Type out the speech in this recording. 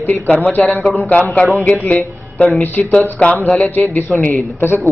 येथील कर्मचाऱ्यांकडून काम काढून घेतले तर निश्चितच काम झाल्याचे दिसून येईल. तसेच.